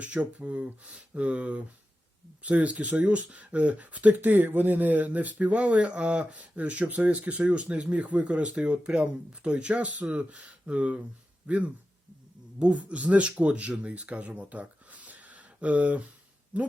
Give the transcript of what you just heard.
Щоб Совєтський Союз втекти вони не вспівали, а щоб Совєтський Союз не зміг використати от прямо в той час, він був знешкоджений, скажімо так. Ну,